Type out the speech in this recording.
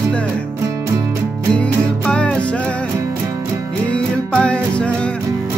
Il paese, il paese.